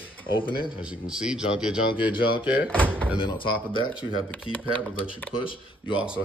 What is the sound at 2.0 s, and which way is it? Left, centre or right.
Speech, left.